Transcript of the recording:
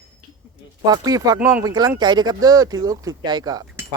ฝากพี่ฝากน้องเป็นกำลังใจด้วยครับเด้อถืออกถือใจก็